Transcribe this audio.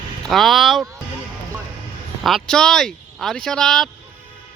Out. 8-6, আরিশার 8।